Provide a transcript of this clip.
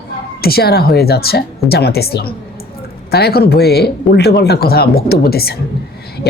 দিশাহারা হয়ে যাচ্ছে জামাত ইসলাম। তারা এখন ভয়ে উল্টোপাল্টা কথা বক্তব্য দিচ্ছেন।